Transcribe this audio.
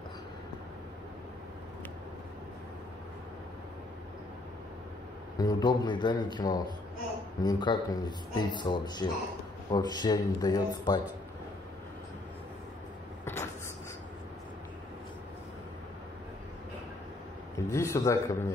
Неудобный, да, Микки Маус? Никак не спится вообще. Вообще не дает спать. Иди сюда ко мне.